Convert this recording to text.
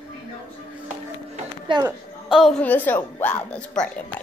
Now, open this door. Wow, that's bright in my